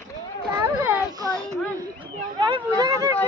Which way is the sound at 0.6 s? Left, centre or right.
Centre.